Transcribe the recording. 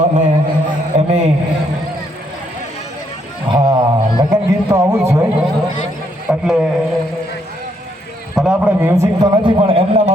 અને એમની, હા, લગ્ન ગીત તો આવું જ હોય, એટલે ભલે આપણે મ્યુઝિક તો નથી, પણ એમના.